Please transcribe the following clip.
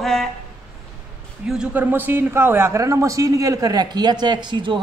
है, you Zucker machine का होया करे ना, मशीन गेल कर रखी है चेक सी जो।